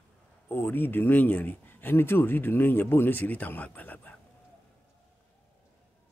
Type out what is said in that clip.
Ó rí ìdùnnú èèyàn rí. Ẹni tí ò rí ìdùnnú èèyàn, bóun ní sì rí tàwọn àgbàlagbà.